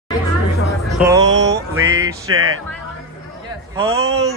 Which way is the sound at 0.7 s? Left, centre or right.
Centre.